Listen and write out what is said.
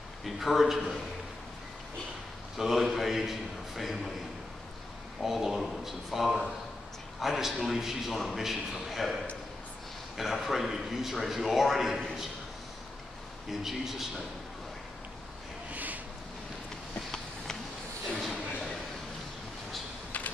Encouragement to Lily Page and her family and all the little ones. And Father, I just believe she's on a mission from heaven. And I pray you'd use her as you already have used her. In Jesus' name we pray. Amen. Susan.